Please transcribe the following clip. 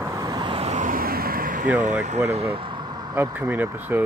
You know, like whatever upcoming episode.